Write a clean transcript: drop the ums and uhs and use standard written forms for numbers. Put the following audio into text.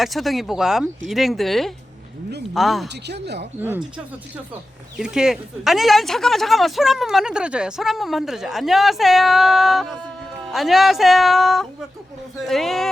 약초동의보감 일행들. 아. 찍혔냐? 찍혔어, 찍혔어. 이렇게 아니 잠깐만 손 한 번만 흔들어줘요. 손 한 번만 흔들어줘요. 안녕하세요. 안녕하세요. 동백꽃 보러 오세요. 예.